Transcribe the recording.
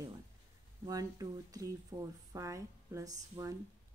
7, 1, 2, 3, 4, 5 plus 1.